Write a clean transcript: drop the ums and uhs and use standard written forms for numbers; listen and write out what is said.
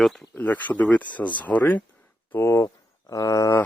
От якщо дивитися згори, то